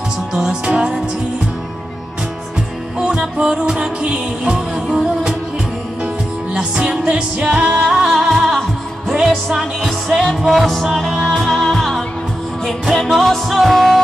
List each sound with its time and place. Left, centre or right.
0.3 s music: centre
3.0 s music: centre
6.5 s music: centre
7.9 s music: centre